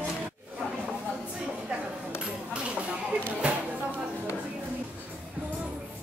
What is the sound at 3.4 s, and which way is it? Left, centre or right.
Music, right.